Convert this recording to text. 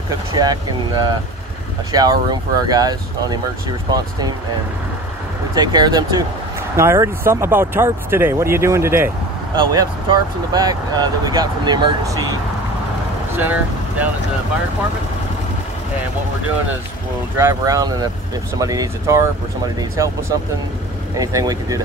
Cook shack and a shower room for our guys on the emergency response team, and we take care of them too. Now, I heard something about tarps today. What are you doing today? We have some tarps in the back that we got from the emergency center down at the fire department. And what we're doing is we'll drive around, and if somebody needs a tarp or somebody needs help with something, anything we can do to